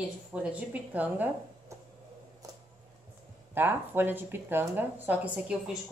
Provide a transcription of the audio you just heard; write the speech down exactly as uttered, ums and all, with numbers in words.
De folha de pitanga, tá? Folha de pitanga, só que esse aqui eu fiz